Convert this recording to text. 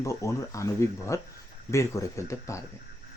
অণুর আণবিক ভর বের করে ফেলতে পারবে।